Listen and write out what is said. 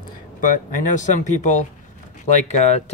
But I know some people like to